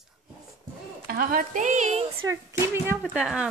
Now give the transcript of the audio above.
Oh, thanks for keeping up with the.